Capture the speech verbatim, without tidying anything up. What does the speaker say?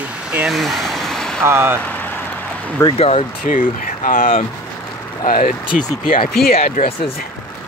In uh, regard to um, uh, T C P I P addresses.